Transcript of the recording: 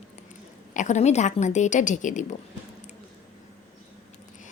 এখন আমি ঢাকনা দিয়ে এটা ঢেকে দিব।